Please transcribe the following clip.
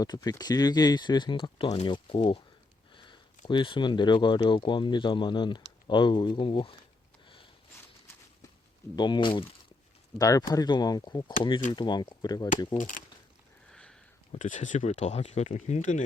어차피 길게 있을 생각도 아니었고 곧 있으면 내려가려고 합니다만은, 아유 이거 뭐 너무 날파리도 많고 거미줄도 많고 그래가지고 어째 채집을 더 하기가 좀 힘드네요.